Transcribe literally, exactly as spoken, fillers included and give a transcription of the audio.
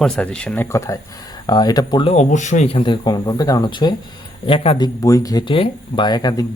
Suggestion এক কথায়। এটা পড়লে অবশ্যই এখান থেকে কমন পাবে, কারণ হচ্ছে একাধিক বই ঘেটে বা একাধিক।